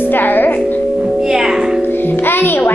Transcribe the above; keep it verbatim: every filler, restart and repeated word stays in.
Start. Yeah. Anyway.